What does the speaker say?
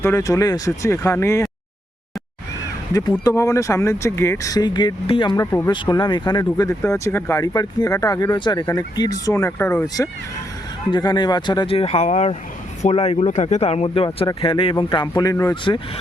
ভেতরে চলে এসেছি। এখানে যে পূর্ত ভবনের সামনের যে গেট, সেই গেট দিয়ে আমরা প্রবেশ করলাম। এখানে ঢুকে দেখতে পাচ্ছি এখানে গাড়ি পার্কিং জায়গাটা আগে রয়েছে, আর এখানে কিডস জোন একটা রয়েছে, যেখানে বাচ্চারা যে হাওয়ার ফোলা এগুলো থাকে তার মধ্যে বাচ্চারা খেলে, এবং ট্রাম্পোলিন রয়েছে।